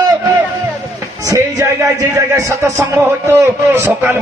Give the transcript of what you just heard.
সেই জায়গায় যে জায়গায় সৎসঙ্গ হতো সকাল।